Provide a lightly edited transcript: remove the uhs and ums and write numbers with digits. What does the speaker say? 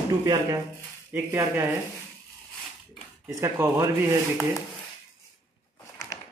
To pair का, एक pair का है। इसका कवर भी है, देखिए।